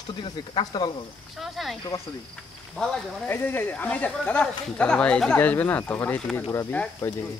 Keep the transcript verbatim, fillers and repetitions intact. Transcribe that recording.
কষ্ট দিতেছি, কাজটা ভালো হবে। সমস্যা নাই, একটু কষ্ট দিই। ভালো লাগে মানে। এই যে এই যে আমি এই যে দাদা দাদা ভাই এদিকে আসবে না, তখন এদিকে ঘুরাবি ওই দিকে।